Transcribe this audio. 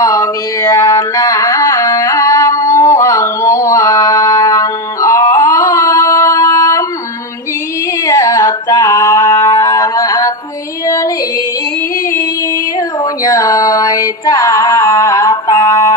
เวียนน้ำม่วงม่วง อ้อม เยียจา คุยเลียวเยยจ้า ตา